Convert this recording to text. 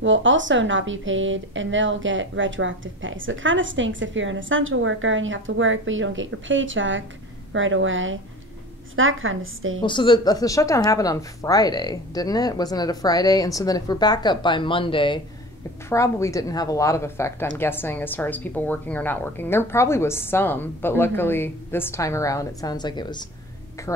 will also not be paid and they'll get retroactive pay. So it kind of stinks if you're an essential worker and you have to work, but you don't get your paycheck right away. So that kind of stinks. Well, so the shutdown happened on Friday, didn't it? Wasn't it a Friday? And so then if we're back up by Monday, it probably didn't have a lot of effect, I'm guessing, as far as people working or not working. There probably was some, but luckily this time around, it sounds like it was